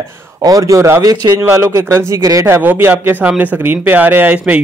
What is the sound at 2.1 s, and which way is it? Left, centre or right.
Speech, right.